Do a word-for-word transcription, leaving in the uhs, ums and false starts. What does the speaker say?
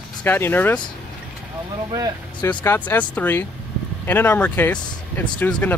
Scott, you nervous? A little bit. So Scott's S three in an armor case, and Stu's gonna